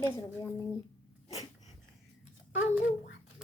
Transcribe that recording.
Zrobiłam menu. Ale ładnie.